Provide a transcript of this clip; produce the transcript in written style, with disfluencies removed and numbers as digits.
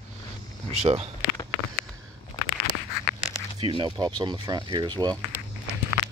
There's a few nail pops on the front here as well.